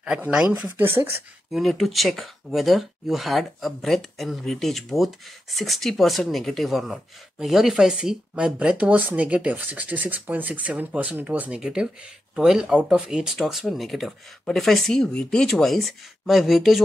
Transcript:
At 9:56, you need to check whether you had a breadth and weightage both 60% negative or not. Now here if I see, my breadth was negative, 66.67% it was negative, 12 out of 8 stocks were negative. But if I see weightage wise, my weightage